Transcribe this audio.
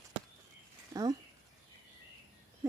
เอา